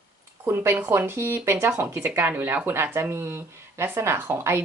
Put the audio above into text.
คุณเป็นคนที่เป็นเจ้าของกิจการอยู่แล้ว คุณอาจจะมีลักษณะของไอ